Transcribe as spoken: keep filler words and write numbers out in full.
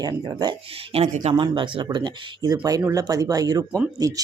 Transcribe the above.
இல்லையாங்கிறத எனக்கு கமெண்ட் பாக்ஸில் கொடுங்க. இது பயனுள்ள பதிவாக இருக்கும் நிச்சயம்.